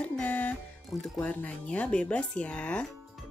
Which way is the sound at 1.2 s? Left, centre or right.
Centre.